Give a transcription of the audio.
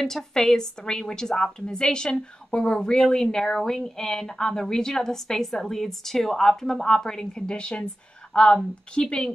Into phase 3, which is optimization, where we're really narrowing in on the region of the space that leads to optimum operating conditions, keeping